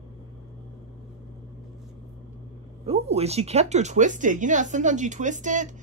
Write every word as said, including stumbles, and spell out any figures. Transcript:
Ooh, and she kept her twisted. You know, sometimes you twist it.